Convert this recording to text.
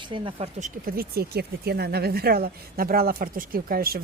Пішли на фартушки. Подивіться, яких дитина навибирала, набрала фартушків, каже, що.